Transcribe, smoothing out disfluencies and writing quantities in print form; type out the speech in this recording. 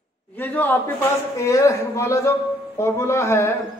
ये जो आपके पास एयर वाला जो फॉर्मूला है।